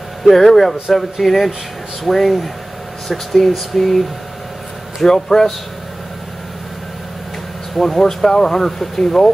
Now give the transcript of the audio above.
Yeah, here we have a 17-inch swing, 16-speed drill press. It's 1 horsepower, 115 volt.